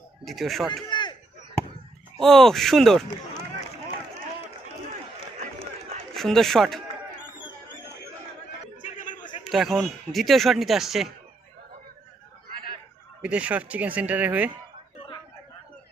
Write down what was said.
দ্বিতীয় শট, ও সুন্দর সুন্দর শট। তো এখন দ্বিতীয় শট নিতে আসছে বিদেশ্বর চিকেন সেন্টারের হয়ে।